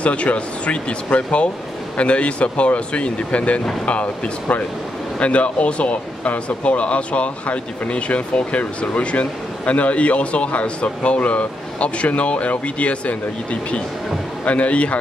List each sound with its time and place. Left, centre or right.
0.0 s speech: left
3.8 s speech: left
5.2 s speech: left